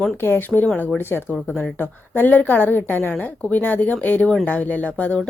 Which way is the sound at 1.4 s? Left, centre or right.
Left.